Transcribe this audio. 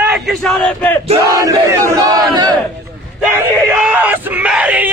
एक इशारे पे जान भी कुर्बान है। तेरी आस मेरी।